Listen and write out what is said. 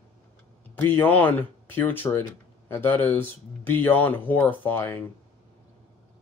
beyond putrid, and that is beyond horrifying.